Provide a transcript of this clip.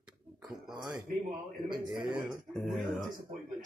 Cut my. Meanwhile, in the men's featherweight, real disappointment.